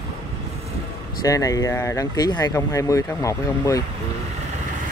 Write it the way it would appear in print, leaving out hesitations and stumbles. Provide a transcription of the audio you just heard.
Xe này đăng ký 2020 tháng 1 2020.